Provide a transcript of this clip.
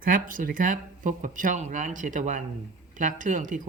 ครับ สวัสดีครับ พบกับช่องร้านเชตวัน พระเครื่องที่